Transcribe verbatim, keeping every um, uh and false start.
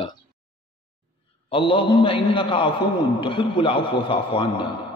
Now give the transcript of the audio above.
اللهم إنك عفو تحب العفو فاعف عنا.